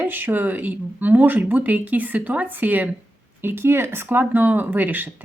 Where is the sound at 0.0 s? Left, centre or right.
Right.